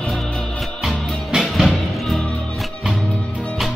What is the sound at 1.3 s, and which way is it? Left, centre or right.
Music, centre.